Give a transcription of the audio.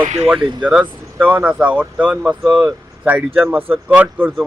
की हो dangerous turn आसा, हो टर्न मातसो सायडीच्यान मातसो कट करचो.